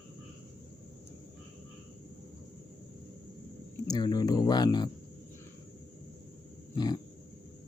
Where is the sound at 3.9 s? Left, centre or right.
Centre.